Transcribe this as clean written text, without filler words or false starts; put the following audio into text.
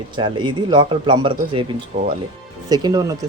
చేయించాలి. ఇది లోకల్ ప్లంబర్తో చేయించుకోవాలి. సెకండ్ వన్ వచ్చేసి.